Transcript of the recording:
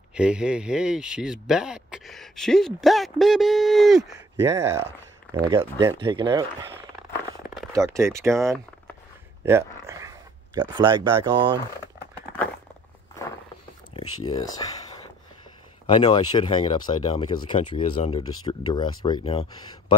Hey, hey, hey, she's back. She's back, baby. Yeah. And I got the dent taken out. Duct tape's gone. Yeah. Got the flag back on. There she is. I know I should hang it upside down because the country is under duress right now. But